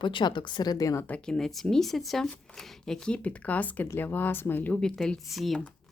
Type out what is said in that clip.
Початок, середина та кінець місяця. Які підказки для вас, мої любі тельці?